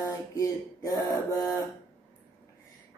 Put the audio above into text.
كتابا.